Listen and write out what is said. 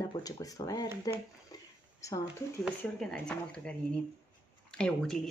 Poi c'è questo verde. Sono tutti questi organizer molto carini e utili.